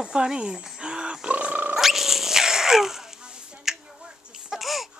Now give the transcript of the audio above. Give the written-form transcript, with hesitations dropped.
Funny.